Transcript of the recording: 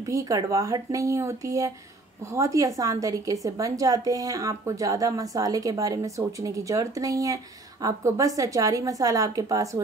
भी कड़वाहट नहीं होती है। बहुत ही आसान तरीके से बन जाते हैं। आपको ज़्यादा मसाले के बारे में सोचने की ज़रूरत नहीं है। आपको बस अचारी मसाला आपके पास।